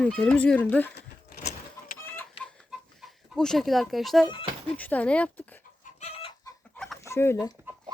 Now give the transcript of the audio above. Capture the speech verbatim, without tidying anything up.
İneklerimiz göründü. Bu şekilde arkadaşlar üç tane yaptık. Şöyle.